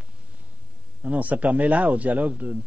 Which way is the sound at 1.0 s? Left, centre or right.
Right.